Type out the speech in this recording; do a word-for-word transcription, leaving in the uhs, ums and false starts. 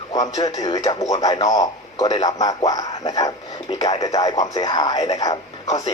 ความเชื่อถือจากบุคคลภายนอกก็ได้รับมากกว่านะครับ มีการกระจายความเสียหายนะครับ ข้อ